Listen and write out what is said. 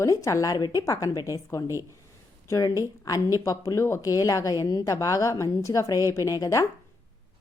చల్లారబెట్టి పక్కన పెట్టేసుకోండి. చూడండి, అన్ని పప్పులు ఒకేలాగా ఎంత బాగా మంచిగా ఫ్రై అయిపోయినాయి కదా.